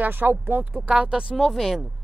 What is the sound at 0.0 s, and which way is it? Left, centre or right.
Speech, right.